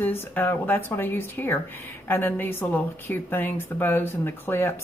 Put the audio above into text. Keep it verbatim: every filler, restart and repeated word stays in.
Uh, well, that's what I used here. And then these little cute things, the bows and the clips.